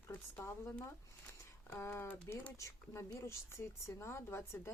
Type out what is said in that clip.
Представлена. На бірочці ціна 29.